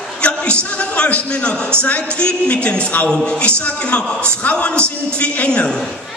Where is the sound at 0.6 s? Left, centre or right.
Left.